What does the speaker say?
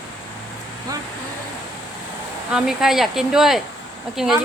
มีใครอยากกินด้วย มากินกับ